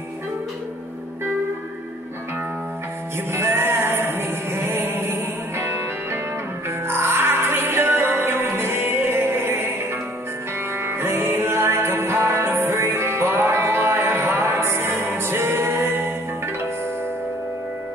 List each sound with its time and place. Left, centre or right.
3.3 s music: right
6.9 s music: right
10.8 s music: right